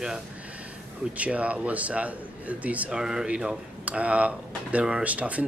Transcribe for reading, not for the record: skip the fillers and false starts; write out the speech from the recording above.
Which was these are, you know, there are stuff in.